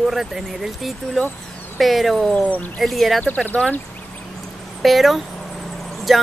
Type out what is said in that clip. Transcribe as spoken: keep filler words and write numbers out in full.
Retener el título, pero el liderato, perdón, pero